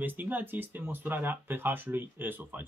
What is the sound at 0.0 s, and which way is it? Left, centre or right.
Speech, right.